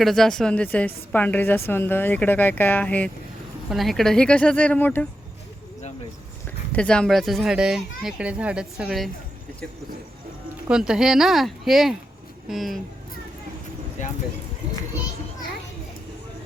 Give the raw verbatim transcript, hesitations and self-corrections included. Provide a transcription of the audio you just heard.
इकडं जास्वंदीचं आहे, पांढरी जास्वंद. इकडं काय काय आहेत पुन्हा. इकडं हे कशाचं आहे रे मोठं? ते जांभळाचं झाड आहे. इकडे झाड आहेत सगळे. कोणतं हे ना हे? हम्म.